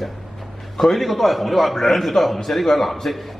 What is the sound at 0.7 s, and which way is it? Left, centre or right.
A man's voice, centre.